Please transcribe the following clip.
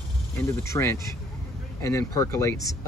into the trench and then percolates